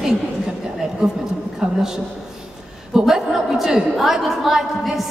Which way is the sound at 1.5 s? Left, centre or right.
Centre.